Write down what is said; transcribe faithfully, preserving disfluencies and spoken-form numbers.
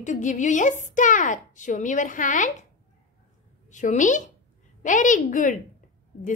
To give you a star. Show me your hand. Show me. Very good. This.